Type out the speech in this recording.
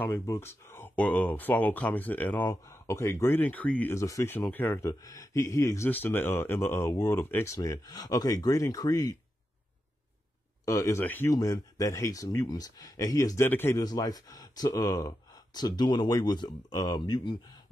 Comic books or follow comics at all. Okay, Graydon Creed is a fictional character. He exists in the world of X-Men. Okay, Graydon Creed is a human that hates mutants, and he has dedicated his life to doing away with mutant.